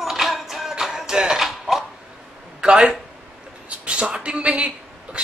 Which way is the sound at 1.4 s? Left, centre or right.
Centre.